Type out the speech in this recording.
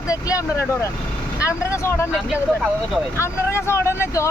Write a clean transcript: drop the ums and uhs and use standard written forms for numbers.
দেখলে আপনারা ডরান। আর আপনার কাছে অর্ডার নেই। আমি তো কারোর ডরাই না। আপনার কাছে অর্ডার নেই তো।